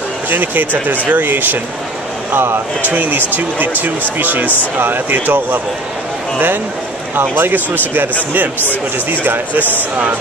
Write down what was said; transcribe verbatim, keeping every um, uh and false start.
Which indicates that there's variation uh, between these two, the two species uh, at the adult level. Then, uh, Lygus rubrosignatatus nymphs, which is these guys, this uh,